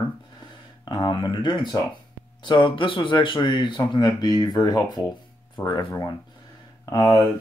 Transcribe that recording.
When you're doing so. So this was actually something that'd be very helpful for everyone.